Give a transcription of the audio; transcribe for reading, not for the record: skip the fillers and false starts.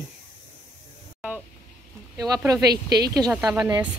Eu aproveitei que já tava nessa.